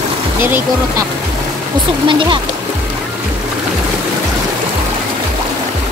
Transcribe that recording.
Diri guro ta. Kusog man diha.